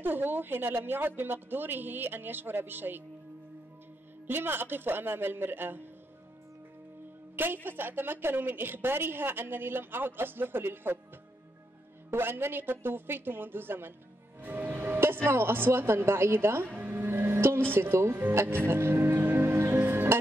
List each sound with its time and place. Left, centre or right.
0.0 s a woman's voice: right
4.3 s a woman's voice: right
7.3 s a woman's voice: right
12.1 s a woman's voice: right
14.4 s music: right
14.8 s a sound: right
15.2 s a woman's voice: right
16.7 s music: right